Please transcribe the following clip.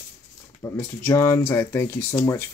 But Mr. Johns, I thank you so much.